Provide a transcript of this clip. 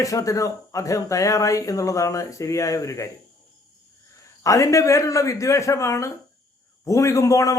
അന്വേഷണത്തിനോ അദ്ദേഹം തയ്യാറായി എന്നുള്ളതാണ് ശരിയായ ഒരു കാര്യം. അതിന്റെ പേരിലുള്ള വിദ്വേഷമാണ് ഭൂമി കുമ്പോണം.